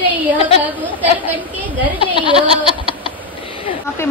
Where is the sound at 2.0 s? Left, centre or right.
Centre.